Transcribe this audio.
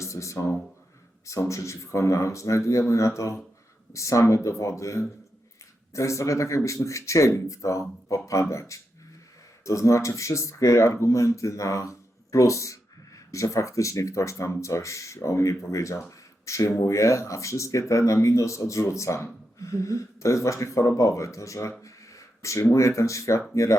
Wszyscy są przeciwko nam. Znajdujemy na to same dowody. To jest trochę tak, jakbyśmy chcieli w to popadać. To znaczy wszystkie argumenty na plus, że faktycznie ktoś tam coś o mnie powiedział, przyjmuję, a wszystkie te na minus odrzucam. To jest właśnie chorobowe, to, że przyjmuję ten świat nie